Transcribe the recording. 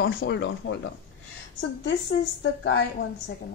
On, hold on, hold on. So this is the kind, one second.